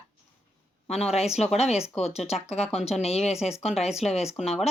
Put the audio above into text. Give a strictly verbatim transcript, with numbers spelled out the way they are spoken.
మనం రైస్లో కూడా వేసుకోవచ్చు. చక్కగా కొంచెం నెయ్యి వేసేసుకొని రైస్లో వేసుకున్నా కూడా.